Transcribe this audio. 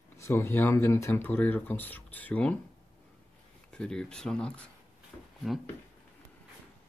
So, hier haben wir eine temporäre Konstruktion für die Y-Achse. Ne?